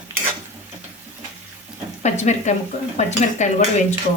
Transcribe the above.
పచ్చిమిరపకాయలు కూడా వేయించుకోవాలి.